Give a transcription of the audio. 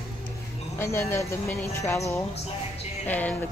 And then the mini travel and the